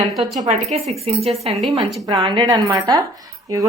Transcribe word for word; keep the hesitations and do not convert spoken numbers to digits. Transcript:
ఎంత వచ్చేపాటికి six inches అండి. మంచి బ్రాండెడ్ అనమాట ఇది.